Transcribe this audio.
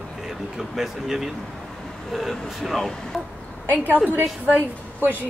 É ali que eu começo a minha vida profissional. Em que altura é que veio depois?